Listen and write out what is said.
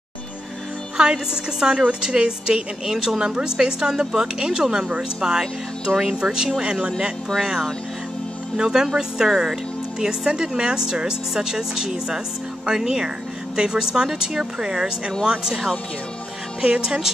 Hi, this is Cassandra with today's date and angel numbers based on the book Angel Numbers by Doreen Virtue and Lynette Brown. November 3rd, the Ascended Masters, such as Jesus, are near. They've responded to your prayers and want to help you. Pay attention.